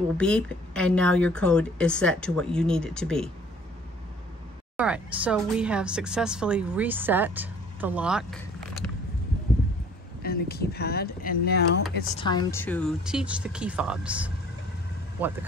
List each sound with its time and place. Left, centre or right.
0.2 s speech: centre
4.7 s speech: centre
10.2 s speech: left
12.2 s speech: centre